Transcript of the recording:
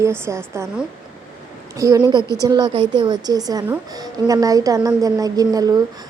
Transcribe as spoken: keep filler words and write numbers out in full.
Videos చేస్తాను. Evening ఇంకా కిచెన్లోకి అయితే వచ్చేసాను. ఇంకా నైట్ అన్నం తిన్న గిన్నెలు.